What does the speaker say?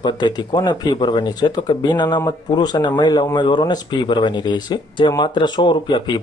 પદ્ધતિ. કોને ફી ભરવાની છે? તો કે બિન અનામત પુરુષ અને મહિલા ઉમેદવારોને જ ફી ભરવાની રહેશે, જે માત્ર 100 રૂપિયા ફી.